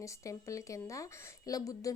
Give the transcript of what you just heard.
Temple కింద ఇలా బుద్ధుని.